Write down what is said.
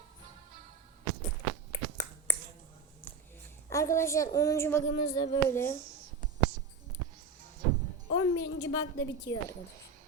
Arkadaşlar, 10. Bug'ımız da böyle. 11. Bug da bitiyor arkadaşlar.